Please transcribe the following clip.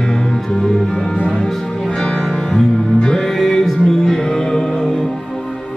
Mountains. You raise me up.